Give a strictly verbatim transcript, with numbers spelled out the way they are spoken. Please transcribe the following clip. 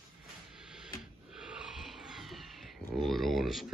Oh, I don't want to.